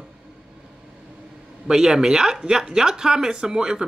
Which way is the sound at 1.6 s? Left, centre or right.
Centre.